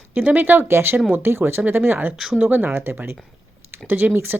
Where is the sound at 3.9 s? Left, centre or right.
Right.